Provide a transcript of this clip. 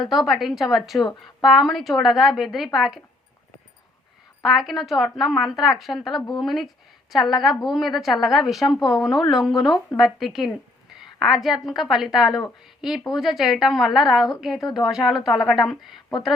తో పఠించవచ్చు. పాముని చూడగా బెదిరి పాకిన చోట్న మంత్ర అక్షంతల భూమిని చల్లగా భూమి మీద చల్లగా విషం పోవును లొంగును బతికిన్. ఆధ్యాత్మిక ఫలితాలు: ఈ పూజ చేయటం వల్ల రాహుకేతు దోషాలు తొలగడం, పుత్ర.